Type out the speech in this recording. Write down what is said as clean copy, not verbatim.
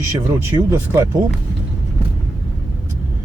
Się wrócił do sklepu.